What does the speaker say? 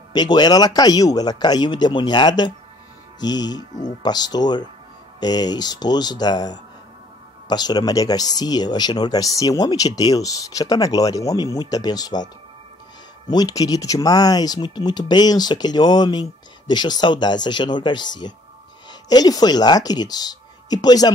Pegou ela, ela caiu endemoniada. E o pastor, esposo da pastora Maria Garcia, o Agenor Garcia, um homem de Deus, que já está na glória, um homem muito abençoado. Muito querido demais, muito, muito benção aquele homem, deixou saudades, Agenor Garcia. Ele foi lá, queridos, e pôs a